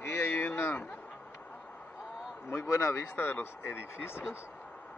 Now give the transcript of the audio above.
Aquí hay una muy buena vista de los edificios.